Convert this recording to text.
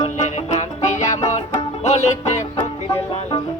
নামটি এমন বলিতে ফকির লালন।